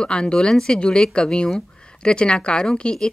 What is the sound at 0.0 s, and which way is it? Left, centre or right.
A woman's voice, centre.